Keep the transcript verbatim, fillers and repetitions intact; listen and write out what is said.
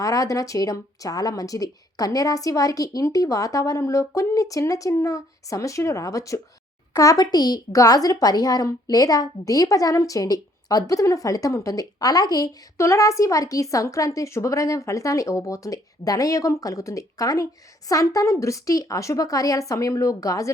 ఆరాధన చేయడం చాలా మంచిది. కన్యరాశి వారికి ఇంటి వాతావరణంలో కొన్ని చిన్న చిన్న సమస్యలు రావచ్చు. కాబట్టి గాజుల పరిహారం లేదా దీపదానం చేయండి, అద్భుతమైన ఫలితం ఉంటుంది. అలాగే తులరాశి వారికి సంక్రాంతి శుభప్రదమైన ఫలితాన్ని ఇవ్వబోతుంది. ధనయోగం కలుగుతుంది. కానీ సంతానం దృష్టి అశుభ కార్యాల సమయంలో గాజులు.